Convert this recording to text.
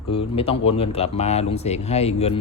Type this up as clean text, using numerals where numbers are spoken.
คือไม่ต้องโอนเงินกลับมาลุงเสกให้เงิน